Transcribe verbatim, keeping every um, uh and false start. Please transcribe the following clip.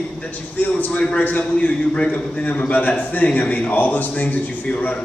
That you feel when somebody breaks up with you, you break up with them, and by that thing, I mean all those things that you feel right.